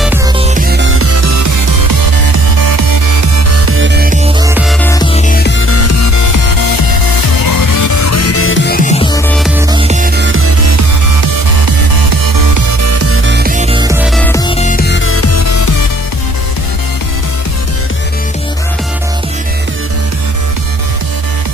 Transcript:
(no speech)